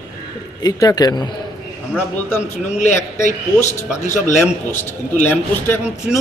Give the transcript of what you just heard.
এটা কেন? আমরা বলতাম তৃণমূলে একটাই পোস্ট, বাকি সব ল্যাম্প পোস্ট, কিন্তু ল্যাম্প পোস্টে এখন তৃণমূল।